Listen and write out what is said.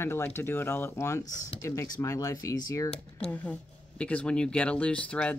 Kind of like to do it all at once. It makes my life easier. Because when you get a loose thread,